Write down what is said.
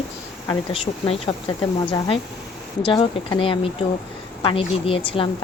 আর এটা শুকনাই সবচাইতে মজা হয়। যাই হোক, এখানে আমি একটু পানি দিয়ে দিয়েছিলাম।